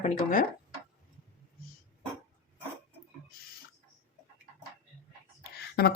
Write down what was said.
பண்ணிக்கோங்க. நம்ம